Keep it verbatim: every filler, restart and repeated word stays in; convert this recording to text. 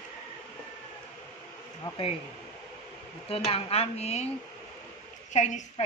Okay. Ito na ang aming Chinese fried.